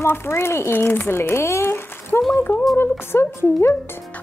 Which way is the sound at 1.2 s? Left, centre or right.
Left.